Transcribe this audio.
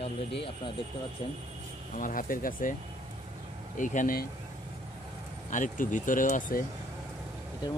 Already আপনারা দেখতে পাচ্ছেন আমার হাতের কাছে, এইখানে আরেকটু ভিতরেও আছে। এটার।